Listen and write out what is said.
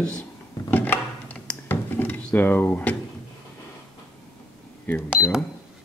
So here we go.